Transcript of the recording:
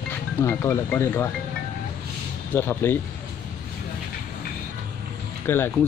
Tôi lại có điện thoại. Rất hợp lý. Cây này cũng.